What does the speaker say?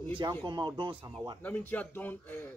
Nkyia nkɔma Don Samawan. Na menkyia Don.